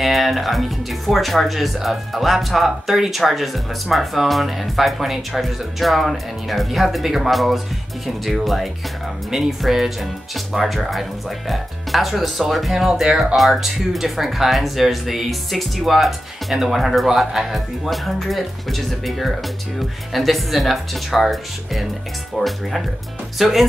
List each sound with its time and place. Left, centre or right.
0.0 s speech: centre